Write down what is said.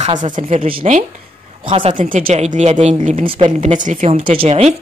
خاصة في الرجلين وخاصة تجاعيد اليدين اللي بالنسبة للبنات اللي فيهم تجاعيد.